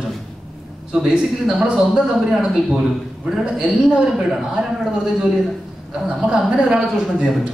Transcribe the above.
So basically നമ്മുടെ സ്വന്തം company ആണെങ്കിൽ പോലും ഇവിടെയുള്ള എല്ലാവരും പെയ്ഡാണ്. ആരാണ് ഇവിടെ വെറുതെ ജോലി ചെയ്യുന്നത്? കാരണം നമുക്ക് അങ്ങനെ ഒരാളെ ചൂഷണം ചെയ്യാൻ പറ്റും.